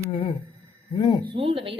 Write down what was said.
ஜூம்ல வை.